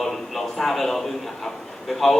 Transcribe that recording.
เราทราบแล้วเราอึ้งอะครับคือเขา